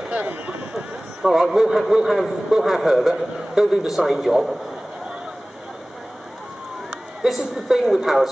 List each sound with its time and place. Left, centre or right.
0.1 s a sound: right
1.2 s a man's voice: centre
7.2 s a man's voice: centre